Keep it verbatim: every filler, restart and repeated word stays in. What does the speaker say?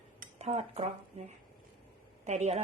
ทอดกรอบนะ แต่เดี๋ยวเรา